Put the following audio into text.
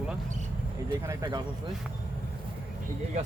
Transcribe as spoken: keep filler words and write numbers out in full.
এই যে এখানে একটা গাছ আছে, এই এই গাছ।